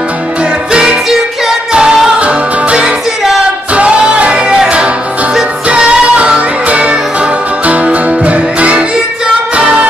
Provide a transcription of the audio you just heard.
There are things you can't know, things that I'm dying to tell you. But if you don't